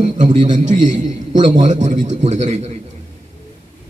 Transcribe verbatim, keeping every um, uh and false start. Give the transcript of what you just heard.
நம்முடைய நன்றியை உளமாற தெரிவித்துக் கொள்கிறேன்.